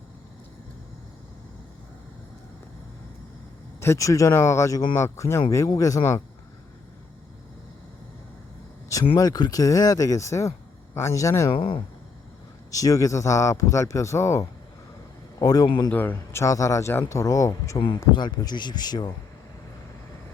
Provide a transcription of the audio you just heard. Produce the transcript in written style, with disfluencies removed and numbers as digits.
대출 전화 와가지고 막 그냥 외국에서 막 정말 그렇게 해야 되겠어요? 아니잖아요. 지역에서 다 보살펴서 어려운 분들 자살하지 않도록 좀 보살펴 주십시오.